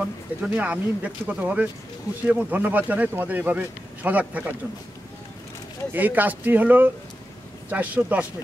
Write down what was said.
এজন্য আমি ব্যক্তিগতভাবে খুশি এবং ধন্যবাদ জানাই তোমাদের এভাবে সজাগ থাকার জন্য। এই কাজটি হলো 410 মিটার।